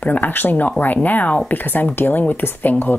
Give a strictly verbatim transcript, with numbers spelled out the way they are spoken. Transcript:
But I'm actually not right now because I'm dealing with this thing called